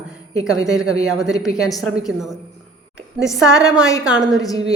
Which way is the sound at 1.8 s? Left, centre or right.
Centre.